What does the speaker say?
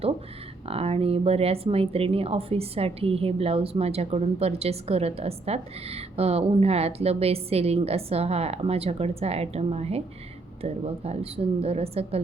आणि बऱ्याच मैत्रिणी ऑफिससाठी हे ब्लाऊज माझ्याकडून परचेस करत असतात. उन्हाळ्यातलं बेस्ट सेलिंग असं हा माझ्याकडचा आयटम आहे. तर बघाल, सुंदर असं.